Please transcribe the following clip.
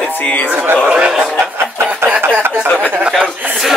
Sí, es una.